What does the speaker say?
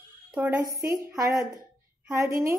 थोडीशी हळद, हळदीने.